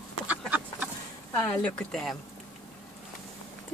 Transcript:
Ah, look at them.